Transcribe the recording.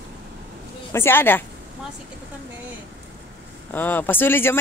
Masih ada? Masih kita kan be. Oh, pasuli jo.